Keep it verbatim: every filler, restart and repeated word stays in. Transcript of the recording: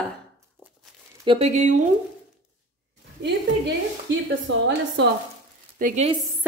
Eu peguei um e peguei aqui, pessoal, olha só. Peguei